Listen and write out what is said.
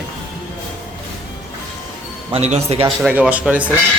মানিকগঞ্জ থেকে আসার আগে ওয়াশ করেছিলাম।